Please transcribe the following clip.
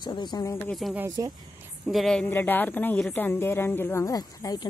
இந்த டார்க்னா இருட்டு, அந்தேரான்னு சொல்லுவாங்க. லைட்டு.